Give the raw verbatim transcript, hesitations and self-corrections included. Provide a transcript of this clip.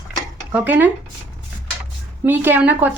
ఓకేనా? మీకేమైనా కొత్త.